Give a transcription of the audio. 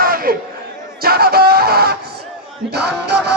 চাঁদাবাজ, ধান্দাবাজ।